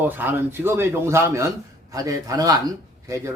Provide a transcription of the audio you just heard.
사는 직업에 종사하면 다재다능한 재주를.